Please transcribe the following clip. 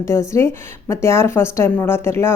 ತಿಳಿಸ್ರಿ. ಮತ್ತು ಯಾರು ಫಸ್ಟ್ ಟೈಮ್ ನೋಡತ್ತಿರಲ್ಲ.